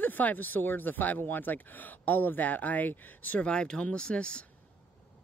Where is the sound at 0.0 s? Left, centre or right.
Left.